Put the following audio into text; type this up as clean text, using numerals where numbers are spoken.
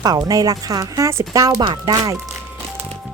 เป๋าในราคา 59 บาทได้